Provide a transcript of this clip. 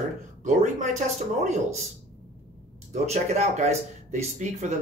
Go read my testimonials. Go check it out, guys. They speak for